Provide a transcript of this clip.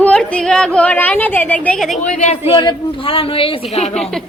ঘুরতি ঘর আয়না দে, দেখ, দেখে দেখ। ওই দেখ, ফ্লোরে ফালানো হয়ে গেছে গা রং।